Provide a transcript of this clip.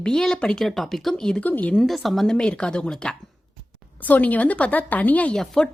பிஏல படிக்கிற டாப்பிக்கும் இதுக்கும் எந்த சம்மந்தமே இருக்காது உங்களுக்கு. ஸோ நீங்கள் வந்து பார்த்தா தனியாக எஃபர்ட்.